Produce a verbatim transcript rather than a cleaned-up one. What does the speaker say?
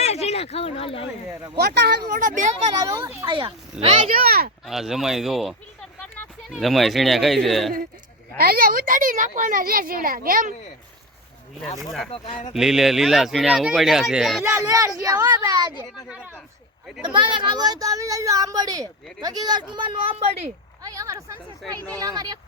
ઝીણા ખાવાનો હાલે આયા. મોટા હાથ મોટા બે કર આવ્યો આયા. જો, આ જમાઈ જુઓ, જમાઈ સીણ્યા ખાય છે. આજે ઉતારી નાખવાના છે ઝીણા કેમ? લીલે લીલા સીણ્યા ઉપાડ્યા છે. લીલા લેર છે હો ભાઈ. આજે તમારે ખાવું હોય તો આવી જજો આંબડી, હકીકત કુમારનું આંબડી. અમારો સનસેટ થાય પેલા અમારે.